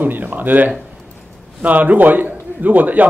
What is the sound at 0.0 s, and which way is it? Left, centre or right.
A man's voice, right.